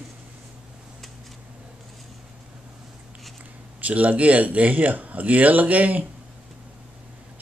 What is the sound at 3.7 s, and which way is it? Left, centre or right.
Speech, right.